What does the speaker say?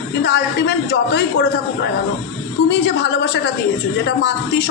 কিন্তু আলটিমেট যতই করে থাকুক না কেন, তুমি যে ভালোবাসাটা দিয়েছো, যেটা মাতৃ।